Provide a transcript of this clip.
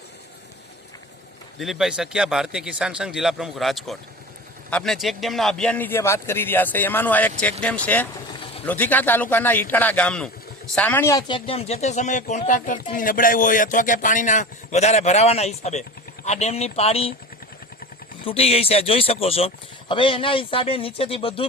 દિલીપભાઈ સખિયા, ભારતીય કિસાન સંઘ, જિલ્લા પ્રમુખ, રાજકોટ. આપણે ચેકડેમના અભિયાનની જે વાત કરી રહ્યા છે, એમાંનું આ એક ચેકડેમ છે લોધિકા તાલુકાના ઈટાળા ગામનું. સામાન્ય આ ચેકડેમ જે તે સમયે કોન્ટ્રાક્ટરની નબળાઈ હોય અથવા કે પાણીના વધારે ભરાવાના હિસાબે આ ડેમની પાળી તૂટી ગઈ છે, જોઈ શકો છો. હવે એના હિસાબે નીચેથી બધું.